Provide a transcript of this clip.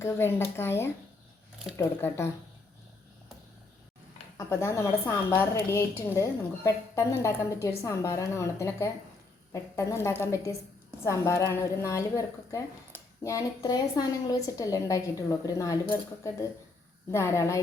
വെണ്ടക്കായ ഇട്ട് കൊടുക്കാം കേട്ടോ. അപ്പോൾ ഇതാ നമ്മുടെ സാമ്പാർ റെഡി ആയിട്ടുണ്ട്. നമുക്ക് പെട്ടെന്ന് ഉണ്ടാക്കാൻ പറ്റിയൊരു സാമ്പാറാണ്. ഓണത്തിനൊക്കെ പെട്ടെന്ന് ഉണ്ടാക്കാൻ പറ്റിയ സാമ്പാറാണ്. ഒരു 4 പേർക്കൊക്കെ ഞാൻ ഇത്രയും സാധനങ്ങൾ വെച്ചിട്ടല്ലേ ഉണ്ടാക്കിയിട്ടുള്ളൂ. അപ്പോൾ ഒരു 4 പേർക്കൊക്കെ ഇത് ധാരാളമായി.